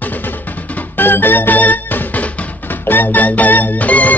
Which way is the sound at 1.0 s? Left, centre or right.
Left.